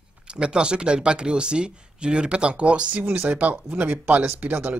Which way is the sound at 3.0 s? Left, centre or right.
Right.